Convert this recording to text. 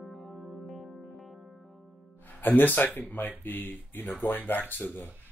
And this, I think, might be, going back to the